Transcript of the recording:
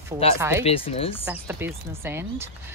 Forte. That's the business. That's the business end.